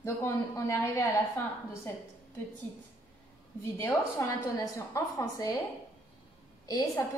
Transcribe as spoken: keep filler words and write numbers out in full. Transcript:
Donc on, on est arrivé à la fin de cette petite vidéo sur l'intonation en français et ça peut